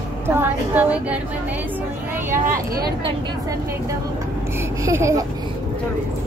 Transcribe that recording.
तो हमारी भाभी घर में नहीं सोई है, यहाँ एयर कंडीशन में एकदम।